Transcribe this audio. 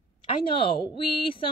I know, we